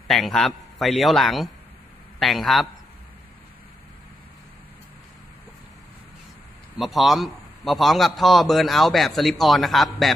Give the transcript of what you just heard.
แต่งครับ ไฟเลี้ยวหลัง แต่งครับ มาพร้อมกับท่อ burnout แบบ slip-on นะครับแบบ